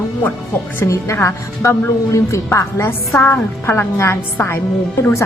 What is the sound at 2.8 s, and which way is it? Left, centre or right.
A woman's voice, left.